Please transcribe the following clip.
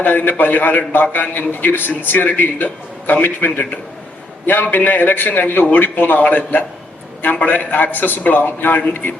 അതിന്റെ പരിഹാരം ഉണ്ടാക്കാൻ എനിക്കൊരു സിൻസിയറിറ്റി ഉണ്ട്, കമ്മിറ്റ്മെന്റ് ഉണ്ട്. ഞാൻ പിന്നെ ഇലക്ഷൻ കഴിഞ്ഞിട്ട് ഓടിപ്പോകുന്ന ആളല്ല. ഞാൻ ഇവിടെ ആക്സസിബിൾ ആവും. ഞാൻ.